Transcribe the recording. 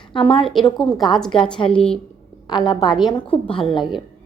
আমার এরকম গাছগাছালি আলা বাড়ি আমার খুব ভাল লাগে।